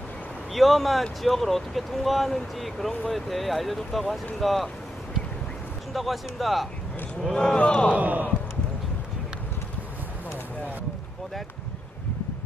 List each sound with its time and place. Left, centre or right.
0.5 s speech: centre
5.9 s speech: centre
7.5 s a man's voice: left
7.9 s a man's voice: right